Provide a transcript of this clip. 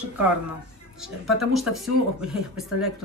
Шикарно. Потому что все, я представляю, кто